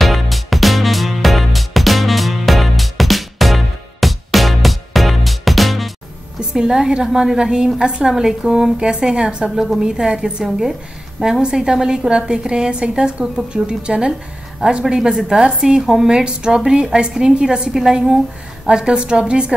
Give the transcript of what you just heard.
बिस्मिल्लाहिर्रहमानिर्रहीम। अस्सलाम वालेकुम। कैसे हैं आप सब लोग? उम्मीद है खैरियत से होंगे। मैं हूं सईदा मलिक और आप देख रहे हैं सईदा cookbook YouTube channel. आज बड़ी मज़ेदार सी homemade strawberry ice cream की रेसिपी लाई हूं। आजकल स्ट्रॉबेरीज़ का